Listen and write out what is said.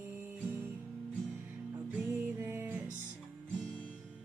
I'll be there soon.